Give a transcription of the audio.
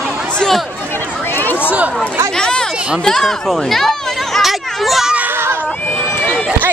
What's up? What's up? No. I'm be careful. No, I don't.